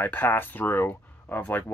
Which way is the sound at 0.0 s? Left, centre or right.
Left.